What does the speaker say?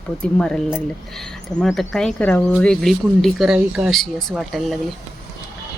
ती मरायला लागल्यात. त्यामुळे आता काय करावं, वेगळी कुंडी करावी का अशी, असं वाटायला लागले.